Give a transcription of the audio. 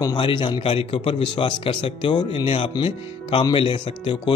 हमारी जानकारी के ऊपर विश्वास कर सकते हो और इन्हें आप में काम में ले सकते हो।